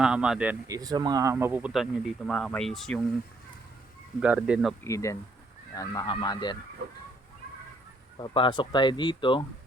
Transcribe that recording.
Mga mother, isa sa mga mapupuntahan nyo dito, mga amay, is yung Garden of Eden. Yan, mga mother. Papasok tayo dito.